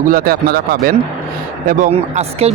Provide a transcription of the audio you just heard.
এগুলাতে আপনারা পাবেন। এবং আজকের